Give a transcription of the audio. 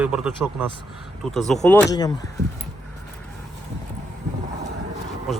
Бардачок у нас тут з охолодженням. Можна.